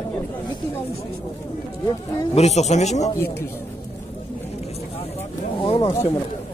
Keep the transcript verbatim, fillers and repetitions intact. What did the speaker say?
Bir yuz to'qson beshmi? Ikki yuz.